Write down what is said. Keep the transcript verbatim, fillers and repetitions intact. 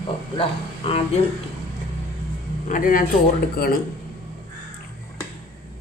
അപ്പോൾ ഇതാ ആദ്യം ആദ്യം ഞാൻ ചോറെടുക്കുകയാണ്.